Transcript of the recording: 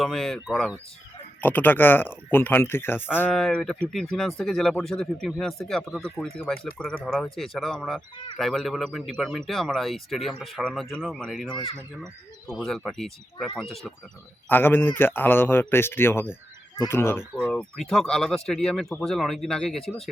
উদ্যমে করা হচ্ছে। কত টাকা কোন ফান্ড থেকে আসছে? এটা 15 ফিনান্স থেকে, জেলা পরিষদের 15 ফিনান্স থেকে আপাতত 20 থেকে 22 লক্ষ টাকা ধরা হয়েছে। এছাড়াও আমরা ট্রাইবাল ডেভেলপমেন্ট ডিপার্টমেন্টে আমরা এই স্টেডিয়ামটা সারানোর জন্য, মানে রিনোভেশনের জন্য প্রপোজাল পাঠিয়েছি প্রায় 50 লক্ষ টাকা ব্যয়। আগামী দিনে কি আলাদাভাবে একটা স্টেডিয়াম হবে নতুনভাবে? পৃথক আলাদা স্টেডিয়ামের প্রপোজাল অনেকদিন আগে গেছিলো।